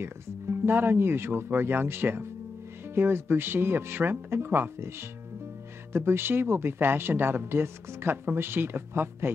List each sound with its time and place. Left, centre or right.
0.0 s speech: right